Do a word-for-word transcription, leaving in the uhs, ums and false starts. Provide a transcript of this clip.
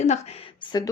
Все.